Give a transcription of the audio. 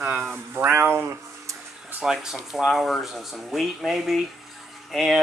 brown, looks like some flowers and some wheat maybe. And